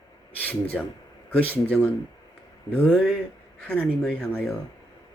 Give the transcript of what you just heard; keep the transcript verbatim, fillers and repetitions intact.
심정, 그 심정은 늘 하나님을 향하여.